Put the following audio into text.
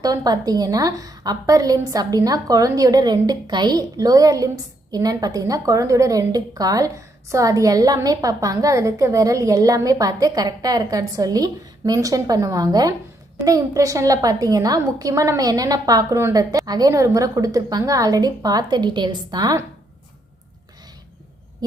பார்த்தீங்கன்னா அப்பர் லிம்ஸ் அப்படின்னா குழந்தையோட ரெண்டு கை, லோயர் லிம்ஸ் என்னன்னு பார்த்தீங்கன்னா குழந்தையோட ரெண்டு கால். ஸோ அது எல்லாமே பார்ப்பாங்க. அதில் இருக்க விரல் எல்லாமே பார்த்து கரெக்டாக இருக்கான்னு சொல்லி மென்ஷன் பண்ணுவாங்க. இந்த இம்ப்ரெஷனில் பார்த்தீங்கன்னா முக்கியமாக நம்ம என்னென்ன பார்க்கணுன்றத அகைன் ஒரு முறை கொடுத்துருப்பாங்க. ஆல்ரெடி பார்த்த டீட்டெயில்ஸ் தான்.